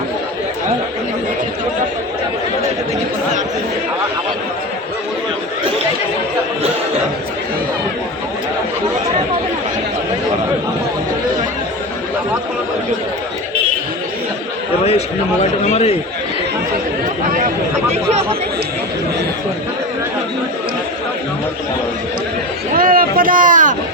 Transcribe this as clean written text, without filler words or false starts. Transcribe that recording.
এ ভাই, সামনে মোবাইলটা নামারে।